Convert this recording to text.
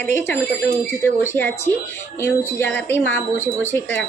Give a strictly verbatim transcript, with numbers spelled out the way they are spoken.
দেখেছো আমি কত উঁচুতে বসে আছি? এই উঁচু জায়গাতেই মা বসে বসে।